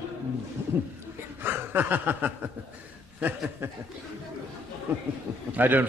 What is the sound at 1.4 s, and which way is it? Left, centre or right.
A man's voice, right.